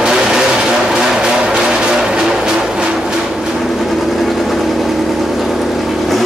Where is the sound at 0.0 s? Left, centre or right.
Centre.